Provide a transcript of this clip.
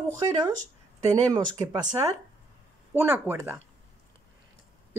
Agujeros tenemos que pasar una cuerda.